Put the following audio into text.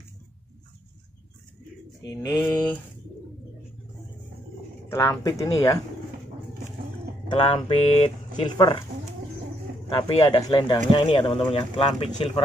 Ini telampit ini ya, telampit silver, tapi ada selendangnya ini ya teman-teman ya, telampit silver.